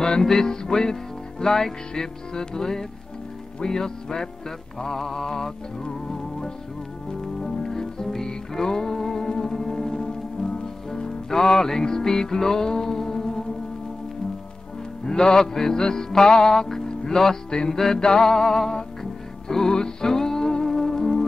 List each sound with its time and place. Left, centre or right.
0.2 s music: centre
7.6 s music: centre
15.0 s music: left